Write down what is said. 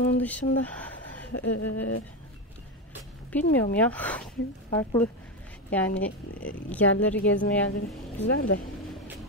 Onun dışında bilmiyorum ya. Farklı yani yerleri, gezme yerleri güzel de.